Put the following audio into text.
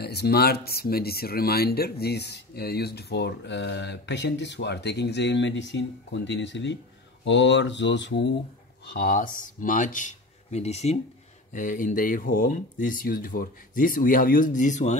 Smart medicine reminder. This used for patients who are taking their medicine continuously or those who has much medicine in their home. This used for this. We have used this one.